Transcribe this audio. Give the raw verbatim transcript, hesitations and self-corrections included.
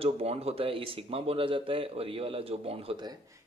जो बॉन्ड होता है ये सिग्मा बॉन्ड आ जाता है और ये वाला जो बॉन्ड होता है।